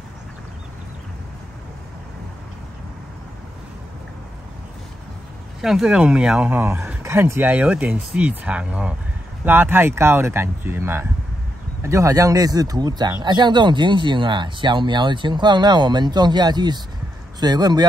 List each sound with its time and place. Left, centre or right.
5.6 s speech: centre